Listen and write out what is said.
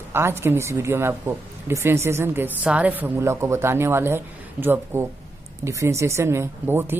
आज के हम इस वीडियो में आपको डिफ्रेंशिएशन के सारे फार्मूला को बताने वाले हैं जो आपको डिफ्रेंशिएशन में बहुत ही।